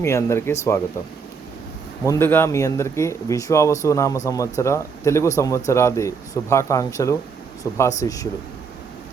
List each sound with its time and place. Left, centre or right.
0.0 s speech: centre
2.0 s speech: centre